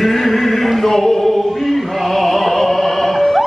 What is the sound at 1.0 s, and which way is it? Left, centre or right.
Music, centre.